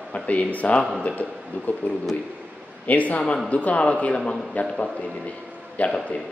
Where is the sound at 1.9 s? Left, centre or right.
Left.